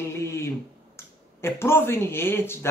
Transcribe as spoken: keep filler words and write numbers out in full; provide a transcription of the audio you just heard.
Ele é proveniente da